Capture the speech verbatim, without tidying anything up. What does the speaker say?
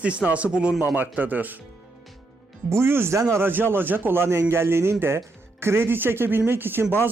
İstisnası bulunmamaktadır. Bu yüzden aracı alacak olan engellinin de kredi çekebilmek için bazı